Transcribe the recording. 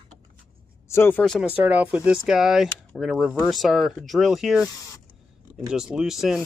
So first I'm going to start off with this guy. We're going to reverse our drill here and just loosen.